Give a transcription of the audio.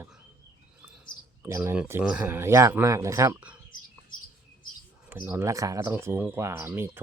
ดังนั้นจึงหายากมากนะครับ ถนนราคาก็ต้องสูงกว่ามีด